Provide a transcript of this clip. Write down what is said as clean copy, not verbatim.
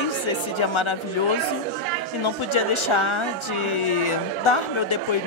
Esse dia maravilhoso, e não podia deixar de dar meu depoimento.